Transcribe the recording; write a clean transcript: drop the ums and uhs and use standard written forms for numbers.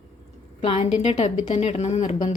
പ്ലാന്റിന്റെ ടബിൽ തന്നെ ഇടണമെന്ന് നിർബന്ധം.